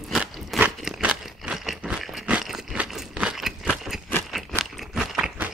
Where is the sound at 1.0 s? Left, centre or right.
Centre.